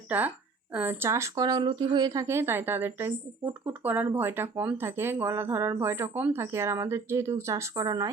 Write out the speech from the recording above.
চাষ করা লতি হয়ে থাকে, তাই তাদেরটা কুটকুট করার ভয়টা কম থাকে, গলা ধরার ভয়টা কম থাকে। আর আমাদের যেহেতু চাষ করা নয়।